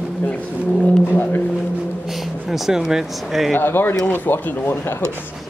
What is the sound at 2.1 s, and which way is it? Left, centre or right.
Speech, centre.